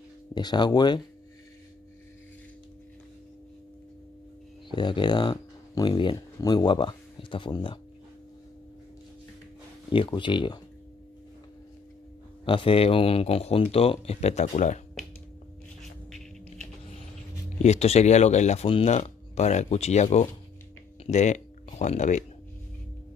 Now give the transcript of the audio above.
Desagüe. Queda muy bien, muy guapa esta funda. Y el cuchillo. Hace un conjunto espectacular. Y esto sería lo que es la funda para el cuchillaco de Juan David.